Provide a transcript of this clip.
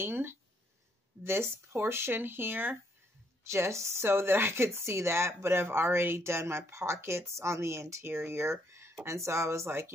This portion here, just so that I could see that, but I've already done my pockets on the interior. And so I was like,